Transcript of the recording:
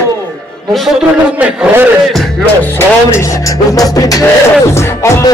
Nosotros los mejores, los sobres, los más primeros.